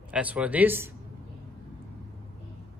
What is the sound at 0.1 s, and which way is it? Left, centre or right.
Speech, centre.